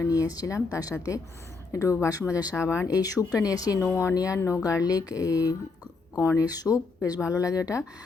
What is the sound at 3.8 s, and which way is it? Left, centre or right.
Speech, left.